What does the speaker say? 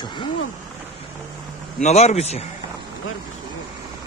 На Ларгусе? Ларгусе, вот.